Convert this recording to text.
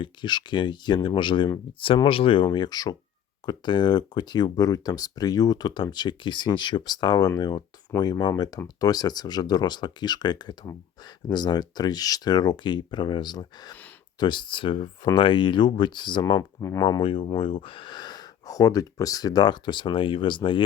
Кішки є неможливим. Це можливим, якщо котів беруть там з приюту там, чи якісь інші обставини. От в моїй мами там Тося, це вже доросла кішка, яка там, не знаю, 3-4 роки її привезли. Тобто вона її любить, за мамою мою ходить по слідах, тобто вона її визнає.